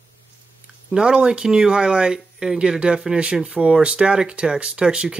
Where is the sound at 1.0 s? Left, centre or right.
Right.